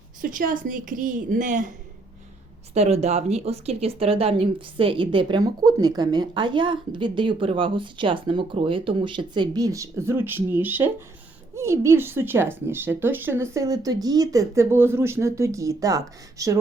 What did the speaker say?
Сучасний крій не стародавній, оскільки стародавнім все йде прямокутниками, а я віддаю перевагу сучасному крою, тому що це більш зручніше і більш сучасніше. То, що носили тоді, це було зручно тоді. Так,